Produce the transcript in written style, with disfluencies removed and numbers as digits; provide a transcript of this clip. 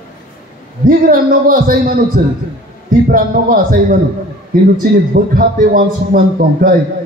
Bigra nogo achai mano chwng, Tipra nogo achai mano, kintu chini bwkha tei uansukmani tongkhai.